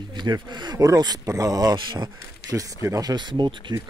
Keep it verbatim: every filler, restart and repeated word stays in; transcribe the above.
Gniew rozprasza wszystkie nasze smutki.